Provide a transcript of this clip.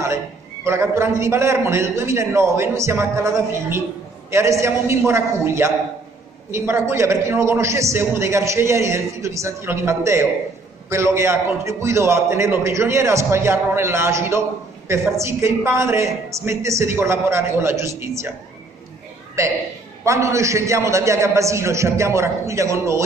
Con la Catturanti di Palermo nel 2009 noi siamo a Calatafimi e arrestiamo Mimmo Raccuglia. Mimmo Raccuglia, per chi non lo conoscesse, è uno dei carcerieri del figlio di Santino Di Matteo, quello che ha contribuito a tenerlo prigioniero e a squagliarlo nell'acido per far sì che il padre smettesse di collaborare con la giustizia. Beh, quando noi scendiamo da via Cabasino e ci abbiamo Raccuglia con noi,